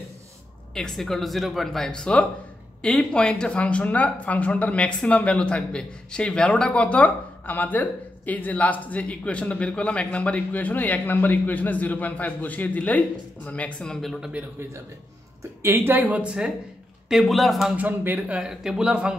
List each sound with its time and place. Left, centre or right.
0.7 s speech: centre
14.6 s speech: right; by 17.7 s centre
17.7 s speech: right
18.4 s speech: centre